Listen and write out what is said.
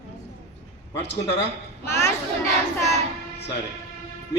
మార్చుకుంటారా? సరే.